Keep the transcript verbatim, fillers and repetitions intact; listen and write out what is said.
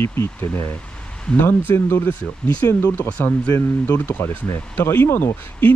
ってね、何千ドルですよ。にせんドルとかさんぜんドルとかですね。だから今のイン